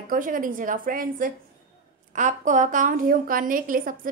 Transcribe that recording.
Question कर दीजिएगा। Friends, आपको अकाउंट रिमूव करने के लिए सबसे